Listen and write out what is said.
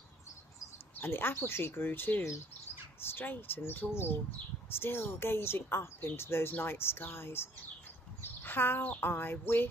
And the apple tree grew too, straight and tall, still gazing up into those night skies. How I wish.